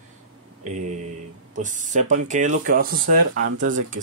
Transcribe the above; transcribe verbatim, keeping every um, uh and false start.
eh, pues sepan qué es lo que va a suceder antes de que